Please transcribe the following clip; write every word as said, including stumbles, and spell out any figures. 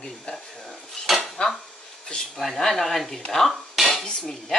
نقلبها في في الجبانه، أنا غنقلبها بسم الله.